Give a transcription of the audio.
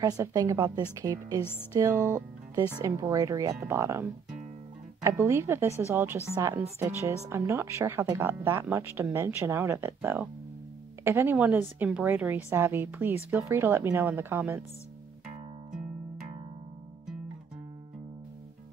Impressive thing about this cape is still this embroidery at the bottom. I believe that this is all just satin stitches. I'm not sure how they got that much dimension out of it though. If anyone is embroidery savvy, please feel free to let me know in the comments.